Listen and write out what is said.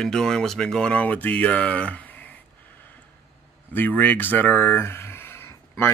Been doing, what's been going on with the rigs that are my